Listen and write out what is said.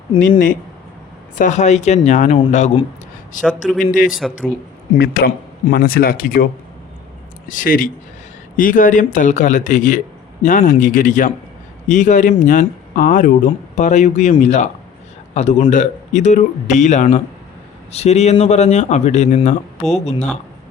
നിന്നെ സഹായിക്കാൻ ഞാനും ഉണ്ടാകും. ശത്രുവിന്റെ ശത്രു മിത്രം, മനസ്സിലാക്കിക്കോ. ശരി, ഈ കാര്യം തൽക്കാലത്തേക്ക് ഞാൻ അംഗീകരിക്കാം. ഈ കാര്യം ഞാൻ ആരോടും പറയുകയുമില്ല. അതുകൊണ്ട് ഇതൊരു ഡീലാണ്. ശരിയെന്ന് പറഞ്ഞ് അവിടെ നിന്ന് പോകുന്ന.